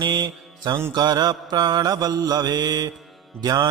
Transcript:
शङ्करप्राणवल्लभे।